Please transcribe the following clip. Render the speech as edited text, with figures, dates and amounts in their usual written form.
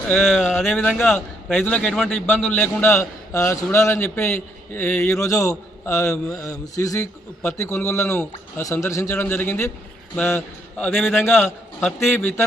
అదేవిధంగా రైతులకు ఎటువంటి ఇబ్బందులు లేకుండా చూడాలని చెప్పి ఈరోజు సీసీ పత్తి కొనుగోళ్లను సందర్శించడం జరిగింది. అదేవిధంగా పత్తి విత్తన.